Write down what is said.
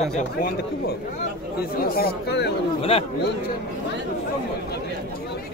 Quvondik-ku bu. Mana.